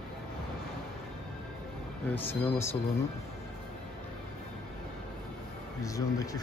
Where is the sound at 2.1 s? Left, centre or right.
Centre.